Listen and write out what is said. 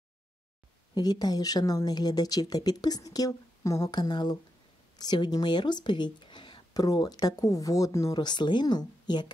Вітаю шановних глядачів та підписників мого каналу. Сьогодні моя розповідь про таку водну рослину, як